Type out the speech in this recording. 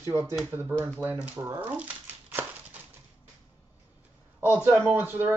Update for the Bruins, Landon Ferraro. All-time moments for the Red.